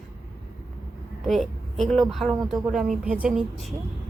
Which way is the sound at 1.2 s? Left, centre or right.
Centre.